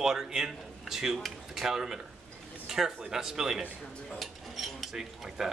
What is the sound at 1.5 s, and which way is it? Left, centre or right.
Speech, centre.